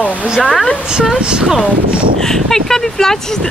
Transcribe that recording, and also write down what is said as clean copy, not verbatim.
Zaanse Schans. Ik kan die plaatjes.